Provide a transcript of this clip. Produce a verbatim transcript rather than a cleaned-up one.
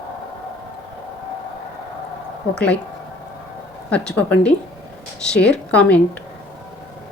ఒక లైక్ మర్చిపోకండి, share, comment.